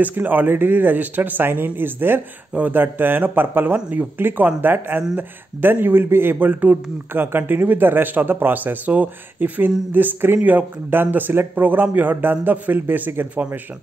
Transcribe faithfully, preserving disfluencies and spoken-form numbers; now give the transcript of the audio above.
Screen already registered, sign in is there, uh, that uh, you know purple one. You click on that and then you will be able to continue with the rest of the process. So if in this screen you have done the select program, you have done the fill basic information.